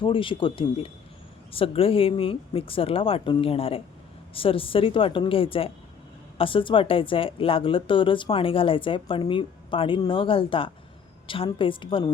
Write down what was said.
थोडीशी कोथिंबीर. सगळं हे मी मिक्सरला वाटून घेणार आहे. सरसरीत वाटून घ्यायचं आहे, असंच वाटायचं आहे. लागलं तरच पाणी घालायचं आहे, पण मी पाणी न घालता छान पेस्ट बनवून.